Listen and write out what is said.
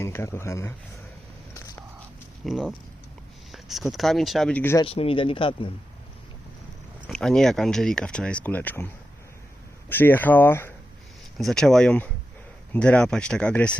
Kochana. No. Z kotkami trzeba być grzecznym i delikatnym. A nie jak Angelika wczoraj z kuleczką. Przyjechała, zaczęła ją drapać tak agresywnie.